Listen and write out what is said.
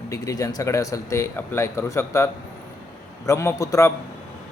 Degree ज्यांच्याकडे असेल ते अप्लाय करू शकतात. ब्रह्मपुत्रा.